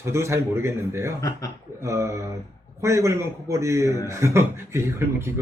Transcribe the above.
저도 잘 모르겠는데요. 코에 걸면 코걸이, 귀에 걸면 귀걸이.